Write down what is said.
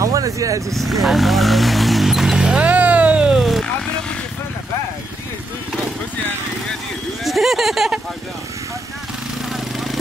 I want to see that just. Oh! Pop it up with your foot in the back. You guys do. Pussy ass, you guys do that? Pipe down.